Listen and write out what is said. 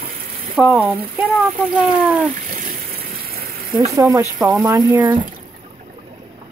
Foam. Get off of there. There's so much foam on here.